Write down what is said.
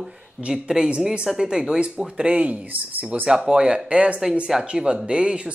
de 3072 por 3. Se você apoia esta iniciativa, deixe o